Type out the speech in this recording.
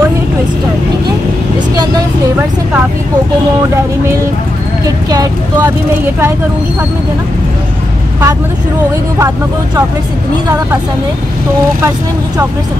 है ट्विस्टर, ठीक है। इसके अंदर फ्लेवर्स है काफ़ी, Kokomo, dairy milk, KitKat. तो अभी मैं ये ट्राई करूँगी। फातिमा देना, फातिमा तो शुरू हो गई क्योंकि फातिमा को चॉकलेट्स इतनी ज़्यादा पसंद है, तो पर्सनली मुझे चॉकलेट्स।